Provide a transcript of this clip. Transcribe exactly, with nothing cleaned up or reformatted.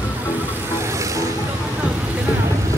Thế nào?